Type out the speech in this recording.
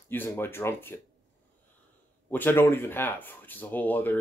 using my drum kit, which I don't even have, which is a whole other